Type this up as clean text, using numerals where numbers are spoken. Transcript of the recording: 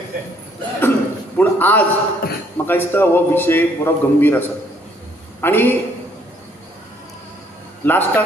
पूण आज म्हाका दिसता हो विशय बरो गंभीर आसा आनी लास्टाक.